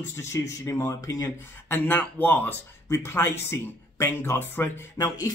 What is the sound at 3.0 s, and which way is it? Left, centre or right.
Speech, left.